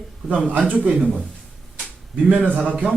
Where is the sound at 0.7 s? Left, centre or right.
Right.